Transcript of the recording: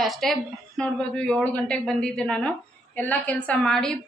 ಅಷ್ಟೇ ನೋಡ್ಬೋದು, 7 ಗಂಟೆಗೆ ಬಂದಿದ್ದೆ ನಾನು. ಎಲ್ಲ ಕೆಲಸ ಮಾಡಿ.